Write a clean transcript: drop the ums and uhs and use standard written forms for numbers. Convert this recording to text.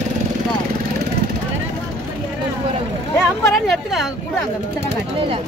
50 ரூபா எடுத்துக்க கூட அங்கே மிச்சம்.